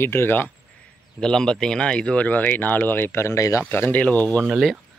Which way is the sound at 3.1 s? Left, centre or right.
Left.